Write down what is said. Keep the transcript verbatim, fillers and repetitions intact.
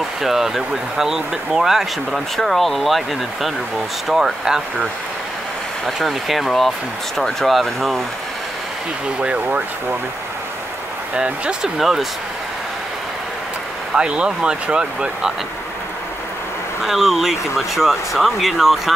Uh, that would have a little bit more action, but I'm sure all the lightning and thunder will start after I turn the camera off and start driving home. It's usually the way it works for me. And just have noticed, I love my truck, but I, I had a little leak in my truck, so I'm getting all kinds.